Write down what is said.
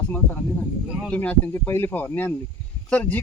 असं मला सरांनी सांगितलं की तुम्ही आज त्यांची पहिली फवारणी आणली. सर, जी.